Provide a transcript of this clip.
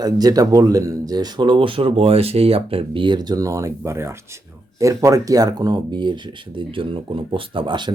যেটা বললেন যে 16 বছর বয়সেই আপনার বিয়ের জন্য অনেকবারে আসছিল, এরপরে কি আর কোনো বিয়ের শাদীর জন্য কোনো প্রস্তাব আসে?